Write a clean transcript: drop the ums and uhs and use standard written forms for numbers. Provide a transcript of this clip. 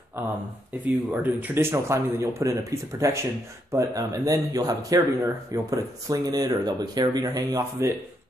If you are doing traditional climbing, then you'll put in a piece of protection, but and then you'll have a carabiner. You'll put a sling in it, or there'll be a carabiner hanging off of it.